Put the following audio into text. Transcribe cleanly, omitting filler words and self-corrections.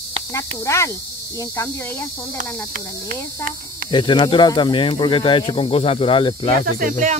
Natural. Y en cambio ellas son de la naturaleza. Este es natural también porque está hecho con cosas naturales, plásticos. Se emplean.